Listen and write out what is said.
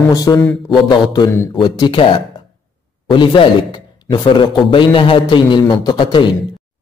وضغط واتكاء، ولذلك نفرق بين هاتين المنطقتين.